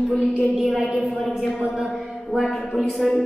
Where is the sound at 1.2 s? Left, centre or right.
Centre.